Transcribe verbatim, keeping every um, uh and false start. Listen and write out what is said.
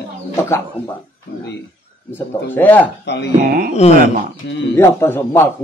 Tekak kempat. Setok saya. Kali. Hmm. Dia pasal bal.